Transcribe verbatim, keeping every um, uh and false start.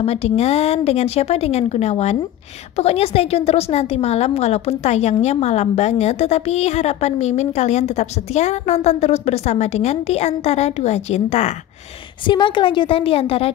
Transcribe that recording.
Dengan dengan siapa? Dengan Gunawan. Pokoknya stay tune terus nanti malam, walaupun tayangnya malam banget, tetapi harapan Mimin kalian tetap setia nonton terus bersama dengan Di Antara Dua Cinta. Simak kelanjutan Di Antara.